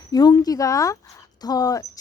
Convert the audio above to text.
용기가 더.